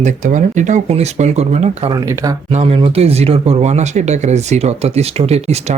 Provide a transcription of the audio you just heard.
দেখতে পারেন। এটাও কোনো স্পয়েল করবে না, কারণ এটা নামের মতোই 0-র পর 1 আসে, এটা একেবারে 0, অর্থাৎ স্টোরির স্টার্ট।